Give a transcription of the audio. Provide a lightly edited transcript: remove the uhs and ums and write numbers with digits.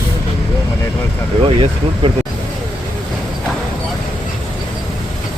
ఏ school పెడుతుంది.